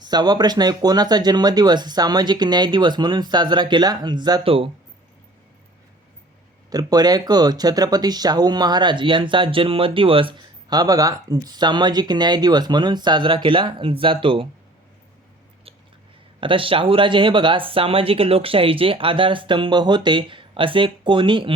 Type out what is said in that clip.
सहावा प्रश्न आहे, कोणाचा जन्मदिवस सामाजिक न्याय दिवस म्हणून साजरा केला जातो? तर पर्याय क, छत्रपती शाहू महाराज यांचा जन्मदिवस हा बघा सामाजिक न्याय दिवस म्हणून साजरा केला जातो. आता शाहूराजे हे बघा सामाजिक लोकशाहीचे आधारस्तंभ होते असे कोणी